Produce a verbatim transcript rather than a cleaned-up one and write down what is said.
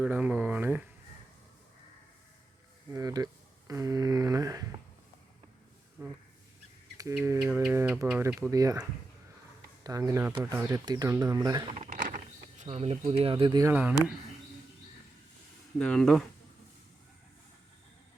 വിടാൻ പോവാണ്. ഒരു ഇങ്ങനെ ഓക്കെ. അപ്പോൾ അവർ പുതിയ ടാങ്കിനകത്തോട്ട് അവരെത്തിയിട്ടുണ്ട്. നമ്മുടെ ഫാമിലെ പുതിയ അതിഥികളാണ്. ഇത് കണ്ടോ.